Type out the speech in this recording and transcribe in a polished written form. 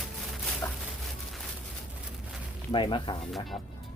ใบมะขามนะครับ